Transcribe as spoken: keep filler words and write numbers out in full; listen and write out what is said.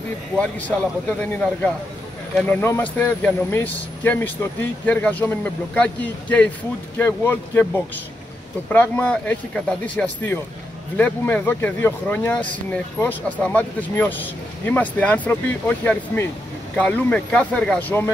Που άργησε, αλλά ποτέ δεν είναι αργά. Ενωνόμαστε διανομείς και μισθωτοί και εργαζόμενοι με μπλοκάκι και eFood και Wolt και Box. Το πράγμα έχει καταντήσει αστείο. Βλέπουμε εδώ και δύο χρόνια συνεχώς ασταμάτητες μειώσεις. Είμαστε άνθρωποι, όχι αριθμοί. Καλούμε κάθε εργαζόμενο.